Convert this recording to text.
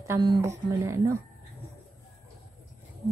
Tambok man na, no.